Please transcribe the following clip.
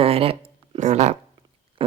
നേരെ നിങ്ങളെ.